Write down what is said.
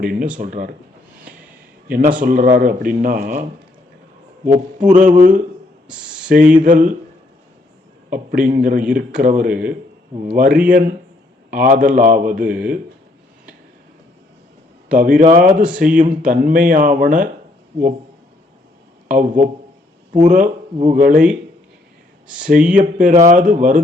அப்படின்னு சொல்கிறாரு. என்ன சொல்கிறாரு அப்படின்னா, ஒப்புரவு செய்தல் அப்படிங்கிற இருக்கிறவர் வரியன் ஆதலாவது தவிராது செய்யும் தன்மையாவன அவ்வொப்புரவுகளை செய்யப்பெறாது.